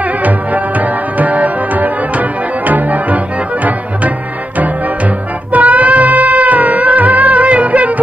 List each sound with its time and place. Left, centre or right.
0.2 s music: right
5.5 s music: right